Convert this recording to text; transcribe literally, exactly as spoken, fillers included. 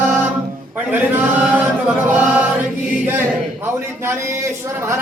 पंढरीनाथ भगवान की जय. माऊली ज्ञानेश्वर महाराज.